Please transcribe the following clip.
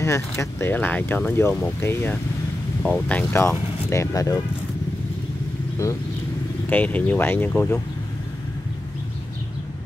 Ha, cắt tỉa lại cho nó vô một cái bộ tàn tròn đẹp là được. Ừ. Cây thì như vậy nha cô chú.